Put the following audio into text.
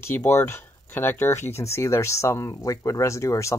Keyboard connector, you can see there's some liquid residue or